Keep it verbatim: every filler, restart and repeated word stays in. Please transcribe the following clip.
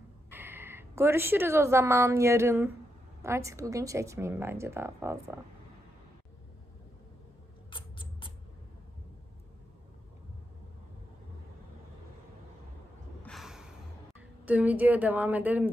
Görüşürüz o zaman yarın. Artık bugün çekmeyeyim bence daha fazla. Dün videoya devam ederim.